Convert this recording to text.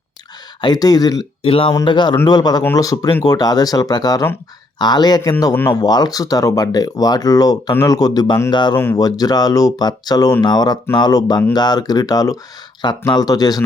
అయితే ఇది ఇలా ఉండగా 2011లో సుప్రీంకోర్టు ఆదేశాల ప్రకారం ఆలయ కింద ఉన్న వాల్ట్స్ తెరవబడ్డాయి. వాటిల్లో టన్నుల కొద్ది బంగారం, వజ్రాలు, పచ్చలు, నవరత్నాలు, బంగారు కిరీటాలు, రత్నాలతో చేసిన.